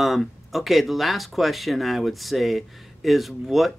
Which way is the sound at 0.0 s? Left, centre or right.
Centre.